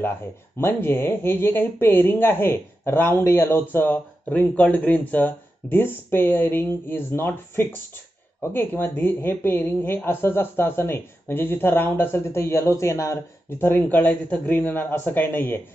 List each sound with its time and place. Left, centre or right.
0.6 s speech: left
13.6 s speech: left